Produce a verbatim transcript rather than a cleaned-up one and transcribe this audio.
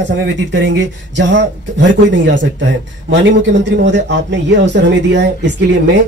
समय व्यतीत करेंगे जहां हर कोई नहीं जा सकता है। माननीय मुख्यमंत्री महोदय, आपने ये अवसर हमें दिया है, इसके लिए मैं।